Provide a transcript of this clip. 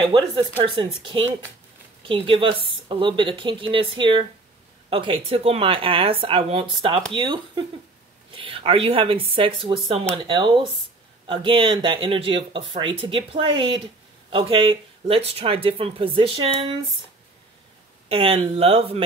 What is this person's kink? Can you give us a little bit of kinkiness here? Okay, tickle my ass. I won't stop you. Are you having sex with someone else? Again, that energy of afraid to get played. Okay, let's try different positions and love.